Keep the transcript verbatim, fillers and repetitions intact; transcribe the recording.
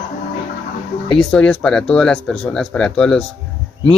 Hay historias para todas las personas, para todos los